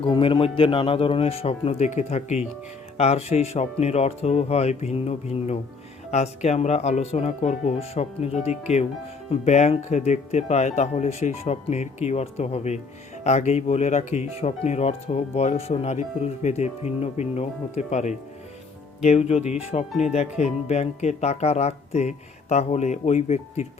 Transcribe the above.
ঘুমের মধ্যে নানা ধরনের স্বপ্ন দেখে থাকি, আর সেই স্বপ্নের অর্থও হয় ভিন্ন ভিন্ন। আজকে আমরা আলোচনা করব স্বপ্নে যদি কেউ ব্যাংক দেখতে পায় তাহলে সেই স্বপ্নের কী অর্থ হবে। আগেই বলে রাখি, স্বপ্নের অর্থ বয়স ও নারী পুরুষ ভেদে ভিন্ন ভিন্ন হতে পারে। কেউ যদি স্বপ্নে দেখেন ব্যাংকে টাকা রাখতে, তাহলে ওই ব্যক্তির